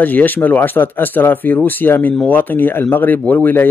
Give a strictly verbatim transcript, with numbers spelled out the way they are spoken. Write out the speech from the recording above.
يشمل عشرة أسرى في روسيا من مواطني المغرب والولايات.